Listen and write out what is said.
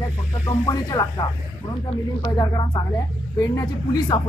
फक्त कंपनीचे लागता म्हणून त्या मिलिंद पैदारकरान सांगलें पेडण्याचे पुलीस.